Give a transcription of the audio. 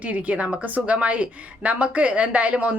ഇരിക്കുക, നമുക്ക് സുഖമായി, നമുക്ക് എന്തായാലും.